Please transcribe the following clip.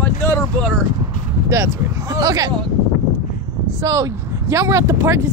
My Nutter Butter. That's weird. Okay. So, yeah, we're at the park. It's